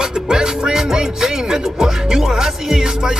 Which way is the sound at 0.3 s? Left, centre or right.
Right.